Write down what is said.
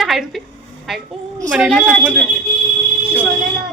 Height height. మన ఇల్లు చుట్టుముట్టు.